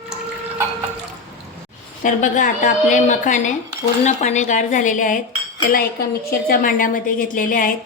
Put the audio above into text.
तर बघा, आता आपले मखाणे पूर्णपणे गार झालेले आहेत. त्याला एका मिक्सरच्या भांड्यामध्ये घेतलेले आहेत.